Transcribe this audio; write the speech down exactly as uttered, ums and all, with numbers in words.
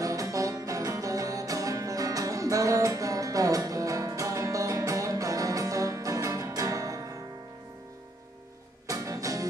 (no speech)